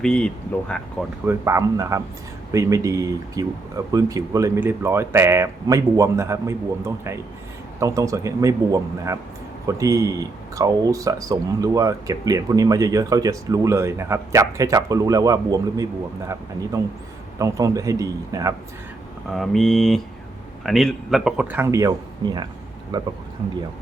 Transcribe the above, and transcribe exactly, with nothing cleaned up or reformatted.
รีดโลหะก่อนเข้าไปปั๊มนะครับ รีดไม่ดีผิวพื้นผิวก็เลยไม่เรียบร้อย แต่ไม่บวมนะครับ ไม่บวมต้องใช้ ต้องต้องสังเกตไม่บวมนะครับ คนที่เขาสะสมหรือว่าเก็บเหรียญพวกนี้มาเยอะๆเขาจะรู้เลยนะครับ จับแค่จับก็รู้แล้วว่าบวมหรือไม่บวมนะครับ อันนี้ต้องต้องต้องให้ดีนะครับ มี อันนี้รัดประคดข้างเดียวนี่ฮะรัดประคดข้างเดียว